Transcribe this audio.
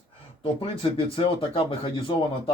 То, в принципі, це отака механізована.